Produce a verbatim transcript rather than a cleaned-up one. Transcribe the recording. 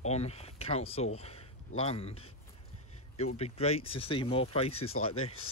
On council land. It would be great to see more places like this.